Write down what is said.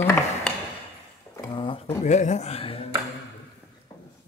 That's got me, isn't it?